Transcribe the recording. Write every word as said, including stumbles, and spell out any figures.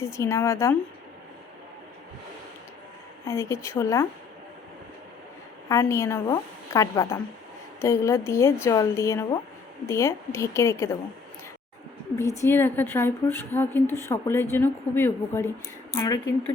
বাদাম, এদিকে ছোলা, আর নিয়ে নেবো কাঠবাদাম। তো এগুলো দিয়ে জল দিয়ে নেবো, দিয়ে ঢেকে রেখে দেবো। ভিজিয়ে রাখা ড্রাই ফ্রুটস খাওয়া কিন্তু সকলের জন্য খুবই উপকারী। আমরা কিন্তু।